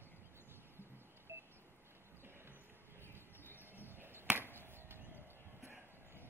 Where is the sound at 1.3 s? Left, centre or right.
Right.